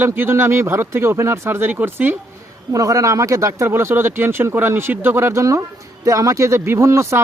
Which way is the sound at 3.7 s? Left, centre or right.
Right.